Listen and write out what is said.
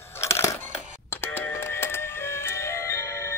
(no speech)